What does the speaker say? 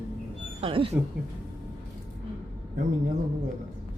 ആണ്. ഞാൻ മിഞ്ഞാന്നൊന്നും പോയതാ.